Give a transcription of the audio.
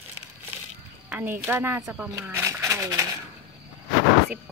อันนี้ก็น่าจะประมาณไข่10